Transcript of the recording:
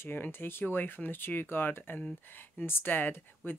You and take you away from the true God, and instead with